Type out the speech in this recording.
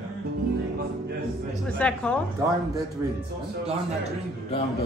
What's that called? Darn That Dream. Darn That Dream. Darn.